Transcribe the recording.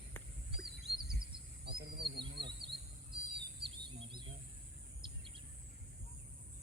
হাতেরগুলো জমে গেছে। মাটিটা।